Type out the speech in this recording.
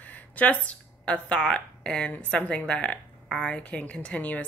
Just a thought and something that I can continuously.